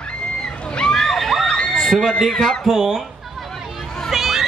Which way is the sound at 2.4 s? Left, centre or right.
Centre.